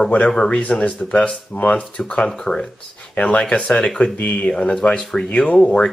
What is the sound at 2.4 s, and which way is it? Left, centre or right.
Speech, centre.